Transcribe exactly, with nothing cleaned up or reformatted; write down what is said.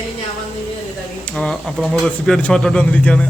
ആ, അപ്പോൾ നമ്മൾ റെസിപ്പി അടിച്ചു മാറ്റാണ്ട് വന്നിരിക്കുകയാണ്.